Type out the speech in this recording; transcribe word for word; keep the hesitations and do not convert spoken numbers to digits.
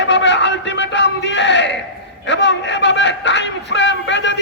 এভাবে আলটিমেটাম দিয়ে এবং এভাবে টাইম ফ্রেম বেঁধে।